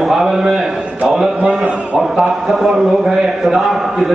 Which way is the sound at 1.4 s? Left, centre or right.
Right.